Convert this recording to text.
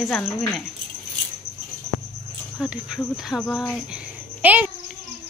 जानो लुगैनाय फाथैफ्राबो थाबाय। ए।